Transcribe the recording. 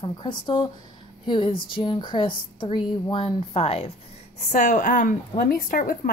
From Crystal, who is JuneChris 315. So let me start with my